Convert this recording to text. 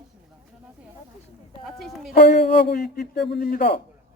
허용하고 있기 때문입니다.